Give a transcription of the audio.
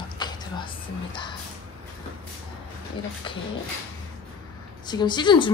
이렇게 들어왔습니다. 이렇게 지금 시즌.